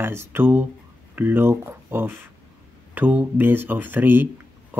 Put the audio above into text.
As 2 log of 2 base of 3.